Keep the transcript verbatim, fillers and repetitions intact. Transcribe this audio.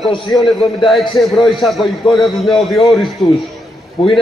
εβδομήντα έξι ευρώ εισαγωγικό για τους νεοδιόριστους, που είναι